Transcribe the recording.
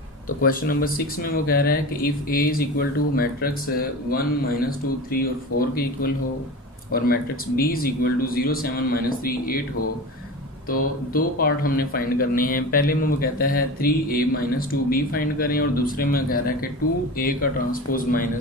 तो question number 6 में वो कह रहा है कि if A is equal to matrix 1 -2 3 और 4 के इक्वल हो और matrix B is equal to 0 7 -3 8 हो, तो दो पार्ट हमने फाइंड करने हैं। पहले में वो कहता है 3a minus 2b find करें और दूसरे में कह रहा है कि 2a का ट्रांसपोज माइनस।